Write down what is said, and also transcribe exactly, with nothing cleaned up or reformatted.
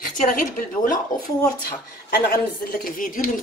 أختي راه غير البلبوله وفورتها. أنا غنزل لك الفيديو اللي.